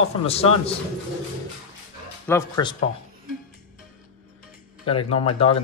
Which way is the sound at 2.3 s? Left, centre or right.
Centre.